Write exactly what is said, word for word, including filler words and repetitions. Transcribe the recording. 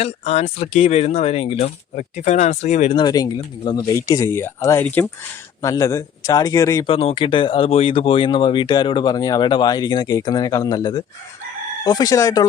Answer key വരുന്നവരെങ്കിലും, rectified answer key വരുന്നവരെങ്കിലും നിങ്ങളൊന്ന് wait ചെയ്യുക, അതായിരിക്കും നല്ലത്. ചാടി കയറി ഇപ്പോൾ നോക്കിയിട്ട് അത് പോയി ഇത് പോയി എന്ന് വീട്ടുകാരോട് പറഞ്ഞ് അവരുടെ വായിരിക്കുന്ന കേൾക്കുന്നതിനേക്കാളും നല്ലത് ഒഫീഷ്യലായിട്ടുള്ള.